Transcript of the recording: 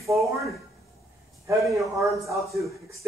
Forward, having your arms out to extend.